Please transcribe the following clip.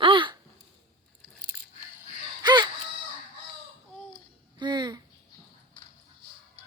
আহ। হ্যাঁ।